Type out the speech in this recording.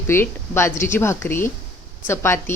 पीठ, बाजरीची भाकरी, चपाती.